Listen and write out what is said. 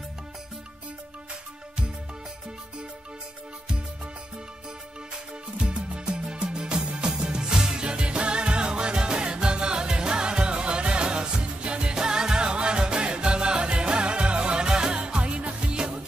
(no speech)